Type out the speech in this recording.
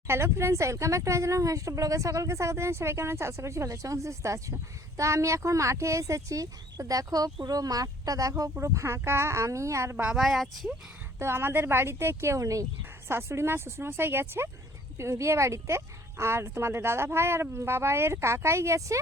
Hello friends, welcome back to my channel host ব্লগে সকলকে স্বাগত জানাই। সবাই কেমন আছে? আশা করছি ভালো আছো এবং সুস্থ আছো। তো আমি এখন মাঠে এসেছি। তো দেখো পুরো মাঠটা দেখো পুরো ফাঁকা, আমি আর বাবাই আছি। তো আমাদের বাড়িতে কেউ নেই, শাশুড়ি মা শ্বশুরমশাই গেছে বিয়ে বাড়িতে, আর তোমাদের দাদা ভাই আর বাবাইয়ের কাকাই গেছে।